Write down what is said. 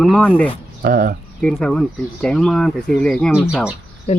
มันม่อนเด้ เออ ตื่นเช้ามันใจมันม่อนไปซื้อเลขยามมื้อเช้า เพิ่น